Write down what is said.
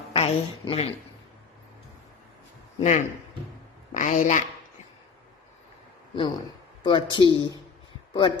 ไปนั่น นั่น ไปละ โน่นปวดฉี่ปวด